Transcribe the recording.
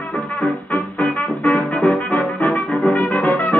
(no speech)